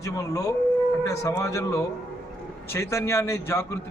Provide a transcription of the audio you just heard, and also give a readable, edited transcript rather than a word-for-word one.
ఉద్యమంలో అంటే సమాజంలో చైతన్యాన్ని జాగృతి.